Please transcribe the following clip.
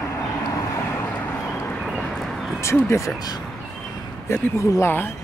The two difference. There are people who lie.